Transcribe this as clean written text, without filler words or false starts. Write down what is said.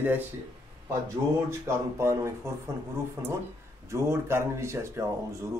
ییٚلہِ اَسہِ پَتہٕ جوڑ چھُ کَرُن پانہٕ ؤنۍ حرفن حروٗفن ہُنٛد، جوڑ کرنہٕ وِزِ چھِ اَسہِ پٮ۪وان یِم ضروٗر۔